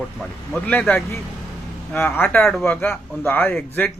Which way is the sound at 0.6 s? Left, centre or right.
Centre.